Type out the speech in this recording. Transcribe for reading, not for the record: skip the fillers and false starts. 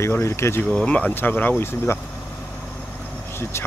이거를 이렇게 지금 안착을 하고 있습니다.